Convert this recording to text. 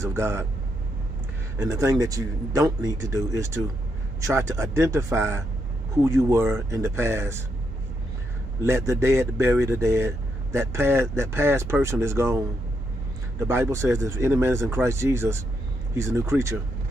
Of God. And the thing that you don't need to do is to try to identify who you were in the past. Let the dead bury the dead. That past person is gone. The Bible says that if any man is in Christ Jesus, he's a new creature.